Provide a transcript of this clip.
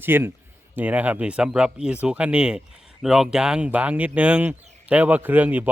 ชิ้นนี่นะครับนี่สำหรับอีซูคันนี้ดอกยางบางนิดนึง แต่ว่าเครื่องนี่